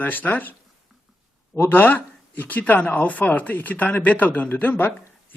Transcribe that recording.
Arkadaşlar? O da 2 tane alfa artı 2 tane beta döndü değil mi? Bak.